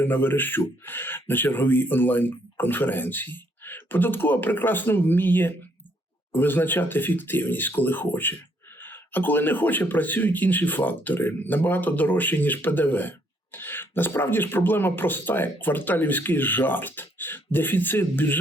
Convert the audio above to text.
Верещук на черговій онлайн-конференції. Податкова прекрасно вміє визначати фіктивність, коли хоче. А коли не хоче, працюють інші фактори, набагато дорожчі, ніж ПДВ. Насправді ж проблема проста, як кварталівський жарт. Дефіцит бюджету.